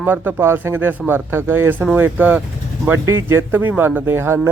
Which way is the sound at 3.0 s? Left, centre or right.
Right.